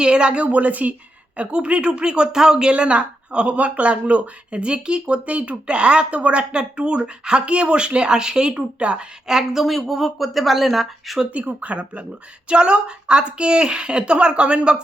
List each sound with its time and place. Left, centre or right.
0.0 s a woman's voice: right
2.7 s speech: right
8.5 s speech: right
9.2 s a woman's voice: centre
11.6 s a woman's voice: right